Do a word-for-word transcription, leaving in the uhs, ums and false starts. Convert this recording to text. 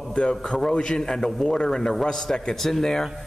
The corrosion and the water and the rust that gets in there.